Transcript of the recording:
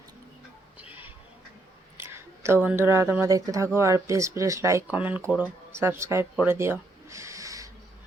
তো বন্ধুরা, তোমরা দেখতে থাকো আর please please like comment করো, সাবস্ক্রাইব করে দিও।